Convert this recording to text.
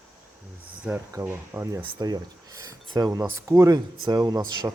Зеркало. А ні, стоять. Це у нас корінь, це у нас.